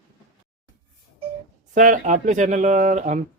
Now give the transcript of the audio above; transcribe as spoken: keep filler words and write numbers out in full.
Sir, आपल्या चॅनलवर आम.